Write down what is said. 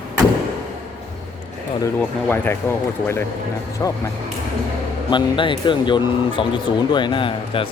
ก็โดยรวมนะ Wildtrak ก็โคตรสวยเลยนะ ชอบนะ มันได้เครื่องยนต์ 2.0 ด้วยน่าจะ